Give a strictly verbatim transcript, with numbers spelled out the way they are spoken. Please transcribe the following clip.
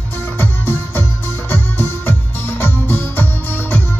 (no speech)